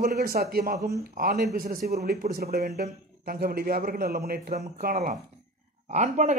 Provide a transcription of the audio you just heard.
சாத்தியமாகும். Online business ஒரு விழிப்போடு செயல்பட வேண்டும். தங்க வெள்ளி வியாபாரிகள் நல்ல முன்னேற்றம் காணலாம். அன்பான.